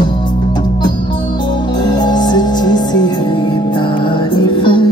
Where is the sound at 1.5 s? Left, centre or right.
Centre.